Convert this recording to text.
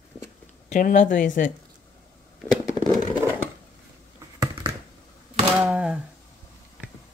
전라도에서 와.